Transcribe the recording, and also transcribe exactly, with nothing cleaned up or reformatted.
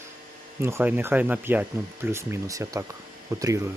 Ну, хай нехай на п'ять, ну, плюс-мінус, я так утрірую.